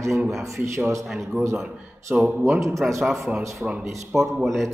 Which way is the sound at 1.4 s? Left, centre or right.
Right.